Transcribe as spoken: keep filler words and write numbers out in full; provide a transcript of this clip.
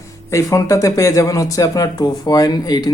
এই ফোনটাতে পেয়ে যাবেন হচ্ছে আপনার two point eight.